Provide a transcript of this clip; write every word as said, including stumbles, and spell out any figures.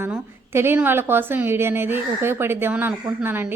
తెలియని వాళ్ళ కోసం వీడియో అనేది ఉపయోగపడిద్దేమో అని అనుకుంటున్నానండి.